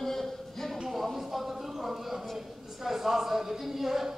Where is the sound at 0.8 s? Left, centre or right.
Centre.